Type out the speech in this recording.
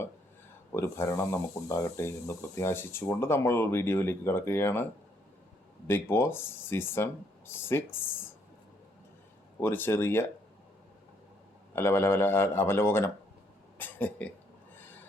ഒരു ഭരണം നമുക്കുണ്ടാകട്ടെ എന്ന് പ്രത്യാശിച്ചുകൊണ്ട് നമ്മൾ വീഡിയോയിലേക്ക് കടക്കുകയാണ്. Big boss season 6 ഒരു ചെറിയ അവലോകനം.